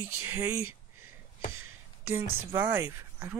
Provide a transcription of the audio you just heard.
Didn't survive. I don't.